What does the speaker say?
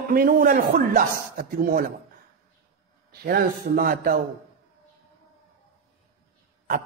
Mu'minun al-khullas, a tig o manga ulama. Siran so manga taw a